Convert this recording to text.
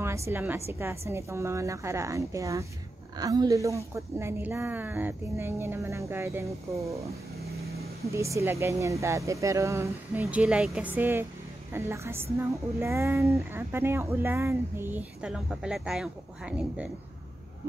Nga sila maasikaso nitong mga nakaraan, kaya ang lulungkot na nila. Tingnan niyo naman ang garden ko. Hindi sila ganyan dati. Pero noong July kasi, ang lakas ng ulan. Panay ang ulan. May talong pa pala tayong kukuhanin dun.